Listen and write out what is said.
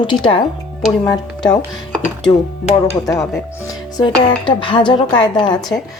রুটিটা পরিমাণটাও একটু বড় হতে হবে। সো এটা একটা ভাজারও কায়দা আছে।